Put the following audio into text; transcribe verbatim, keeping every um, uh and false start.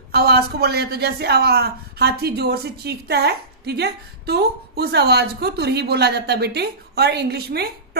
आवाज को बोला जाता है। जैसे हाथी जोर से चीखता है, ठीक है, तो उस आवाज को तुरही बोला जाता है बेटे, और इंग्लिश में।